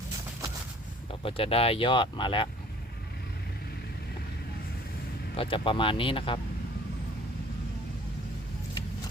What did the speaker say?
เราก็จะได้ยอดมาแล้ว ก็จะประมาณนี้นะครับ